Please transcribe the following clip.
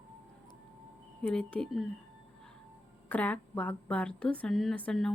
ಈ ರೀತಿ ಕ್ರ್ಯಾಕ್ ಆಗಬಾರ್ದು, ಸಣ್ಣ ಸಣ್ಣ.